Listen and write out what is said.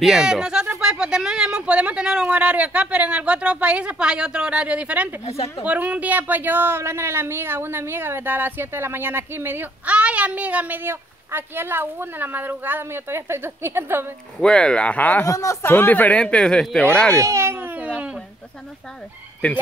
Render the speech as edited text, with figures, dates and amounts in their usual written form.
Viendo. Nosotros pues podemos tener un horario acá, pero en algún otro país pues hay otro horario diferente. Exacto. Por un día pues yo hablándole a la amiga, a una amiga, ¿verdad? A las 7 de la mañana aquí, me dijo, ay amiga, me dijo, aquí es la 1 de la madrugada, me dijo, todavía estoy durmiendo. Well, ajá. No sabe. Son diferentes horarios. No se da cuenta, o sea, no sabe.